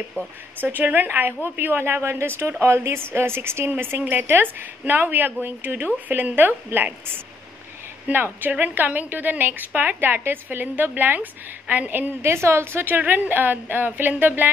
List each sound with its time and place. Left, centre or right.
0.6 s speech: right
12.2 s speech: right